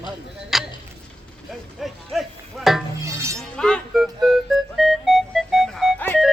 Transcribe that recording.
ஏய், ஏய், ஏய்.